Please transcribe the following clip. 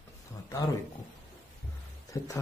따로 있고 세타.